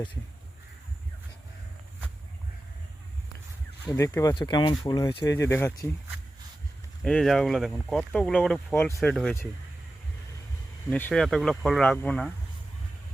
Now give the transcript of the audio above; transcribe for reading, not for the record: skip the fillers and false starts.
তো দেখতে পাচ্ছ কেমন ফুল হয়েছে, এই যে দেখাচ্ছি, এই যে জায়গাগুলো দেখুন কতগুলো করে ফল সেট হয়েছে। নিশ্চয়ই এতগুলো ফল রাখবো না।